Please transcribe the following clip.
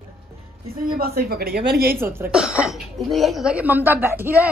इसने ये बात सही पकड़ी है, मैंने यही सोच रखा। इसने यही सोचा कि ममता बैठी रहे।